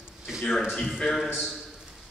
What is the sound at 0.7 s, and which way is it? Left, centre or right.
Speech, centre.